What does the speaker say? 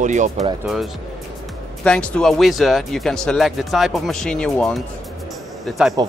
The operators. Thanks to a wizard, you can select the type of machine you want, the type of